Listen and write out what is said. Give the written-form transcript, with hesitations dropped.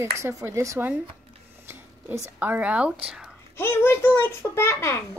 Except for this one is are out. Hey, where's the legs for Batman?